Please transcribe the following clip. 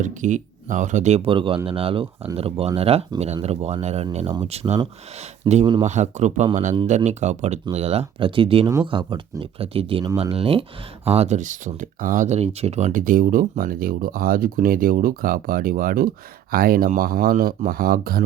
అందరికీ నా హృదయపూర్వక వందనాలు. అందరూ బాగున్నారా? మీరందరూ బాగున్నారని నేను నమ్ముచున్నాను. దేవుని మహాకృప మనందరినీ కాపాడుతుంది కదా, ప్రతి దినము కాపాడుతుంది, ప్రతి దినం మనల్ని ఆదరిస్తుంది. ఆదరించేటువంటి దేవుడు మన దేవుడు, ఆదుకునే దేవుడు, కాపాడేవాడు ఆయన మహాఘనుడు.